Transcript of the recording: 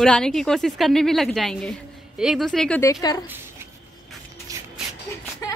उड़ाने की कोशिश करने में लग जाएंगे एक दूसरे को देखकर।